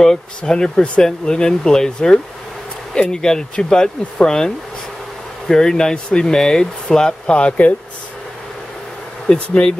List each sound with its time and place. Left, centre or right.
0.4 s speech: centre
5.5 s speech: centre
9.3 s speech: centre